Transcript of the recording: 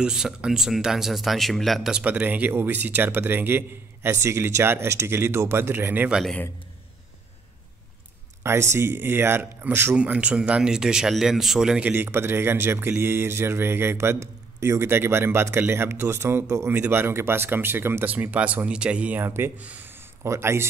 अनुसंधान संस्थान शिमला 10 पद रहेंगे, OBC 4 पद रहेंगे, SC के लिए 4, ST के लिए 2 पद रहने वाले हैं। ICAR mushroom अनुसंधान निदेशालय सोलन के लिए 1 पद रहेगा, रिजर्व के लिए ये रिजर्व रहेगा 1 पद। योग्यता के बारे में बात कर लें अब दोस्तों, तो उम्मीदवारों के पास कम से कम 10वीं पास होनी चाहिए यहाँ पे, और